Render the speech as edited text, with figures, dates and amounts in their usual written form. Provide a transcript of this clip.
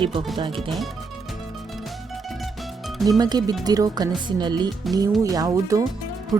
ಬಹುದಾಗಿದೆ. ನಿಮಗೆ ಬಿದ್ದಿರೋ ಕನಸಿನಲ್ಲಿ ನೀವು ಯಾವುದೋ.